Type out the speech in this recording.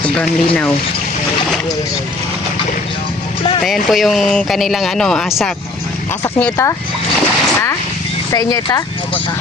Sobrang linaw. Ayan po yung kanilang ano, asak. Asak niyo ito? Ha? Sa inyo ito?